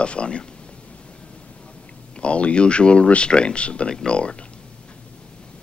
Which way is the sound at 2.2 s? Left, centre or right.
Left.